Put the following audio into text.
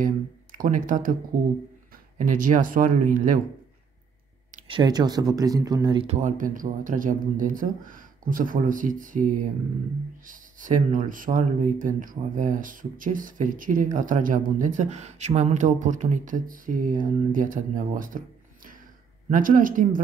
Conectată cu energia soarelui în Leu. Și aici o să vă prezint un ritual pentru a atrage abundență, cum să folosiți semnul soarelui pentru a avea succes, fericire, atrage abundență și mai multe oportunități în viața dumneavoastră. În același timp,